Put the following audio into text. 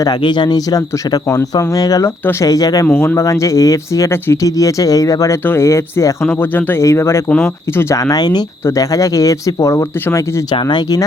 আগেই জানিয়েছিলাম, তো সেটা কনফার্ম হয়ে গেল। তো সেই জায়গায় মোহনবাগান যে এএফসিকে একটা চিঠি দিয়েছে এই ব্যাপারে, তো এএফসি এখনও পর্যন্ত এই ব্যাপারে কোনো কিছু জানায়নি। তো দেখা যাক এএফসি পরবর্তী সময় কিছু জানায় কিনা।